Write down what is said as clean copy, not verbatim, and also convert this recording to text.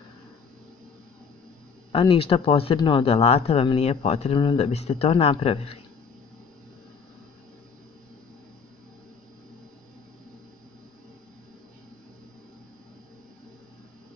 A ništa posebno od alata vam nije potrebno da biste to napravili.